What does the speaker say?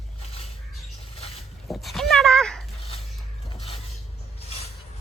എന്നാടാ?